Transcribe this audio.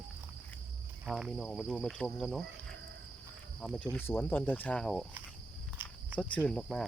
พาพี่น้องมาดูมาชมกันเนาะ พามาชมสวนตอนเช้าๆ สดชื่นมากๆ